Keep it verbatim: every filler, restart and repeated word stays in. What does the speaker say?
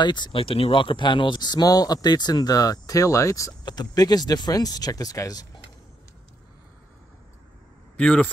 Lights, like the new rocker panels, small updates in the tail lights, but the biggest difference, check this guys. Beautiful.